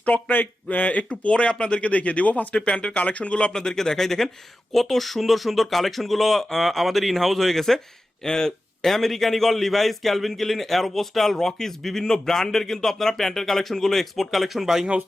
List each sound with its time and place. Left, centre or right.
0.0 s a man's voice: left; by 14.8 s centre